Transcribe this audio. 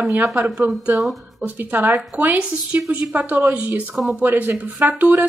Caminhar para o plantão hospitalar com esses tipos de patologias, como por exemplo, fraturas.